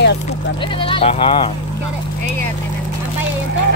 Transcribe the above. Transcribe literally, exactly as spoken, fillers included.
Azúcar. Ajá. Ella tiene.